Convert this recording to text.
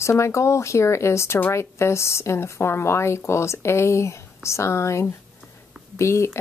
So my goal here is to write this in the form y equals a sine bx.